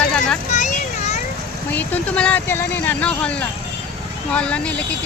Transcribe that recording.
जाणार. मग इथून तुम्हाला त्याला नेणार ना हॉलला. हॉलला नेलं की.